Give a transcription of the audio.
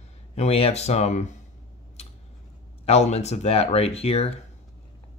And we have some elements of that right here.